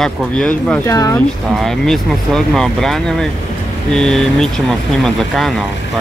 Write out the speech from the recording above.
Ako vježbaš i ništa. A mi smo se odmah obranili i mi ćemo snimat za kanal.